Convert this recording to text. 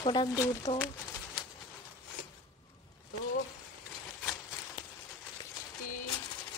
थोड़ा दूर तो। 2, 3।